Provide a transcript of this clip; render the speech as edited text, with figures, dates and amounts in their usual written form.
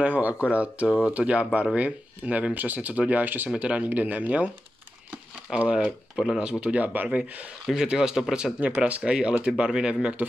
Akorát to dělá barvy, nevím přesně, co to dělá, ještě jsem je teda nikdy neměl, ale podle názvu to dělá barvy. Vím, že tyhle 100% praskají, ale ty barvy nevím, jak to.